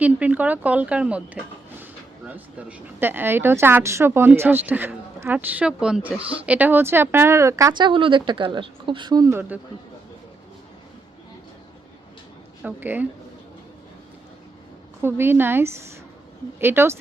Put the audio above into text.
Screen print করা কলকার মধ্যে। এটা হচ্ছে 850 টাকা, 850। এটা হচ্ছে আপনার কাঁচা হলুদ একটা কালার, খুব সুন্দর দেখুন। ওকে, খুবই নাইস। এটাও।